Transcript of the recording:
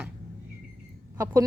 ขอบคุณ